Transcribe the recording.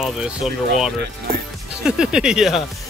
All this underwater. Yeah.